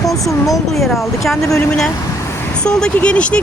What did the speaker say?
Konsolun olduğu yere aldı kendi bölümüne. Soldaki genişlik.